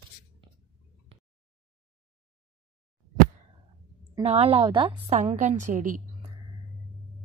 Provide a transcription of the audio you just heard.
நாலாவதாக சங்கஞ்செடி.